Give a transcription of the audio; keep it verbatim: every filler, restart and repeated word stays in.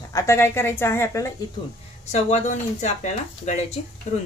आता काय करायचं आहे आपल्याला, इथून सव्वा दोन इंच आपल्याला गळ्याची रुंदी.